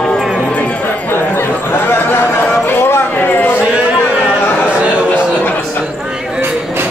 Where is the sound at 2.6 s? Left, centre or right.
Left.